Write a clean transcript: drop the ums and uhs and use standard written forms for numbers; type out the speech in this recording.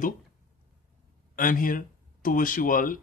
I'm here to wish you all